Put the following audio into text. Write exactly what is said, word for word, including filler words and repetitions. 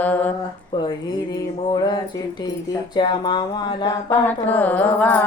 पहिली मूळ चिठ्ठी तिच्या मामाला पाठवा.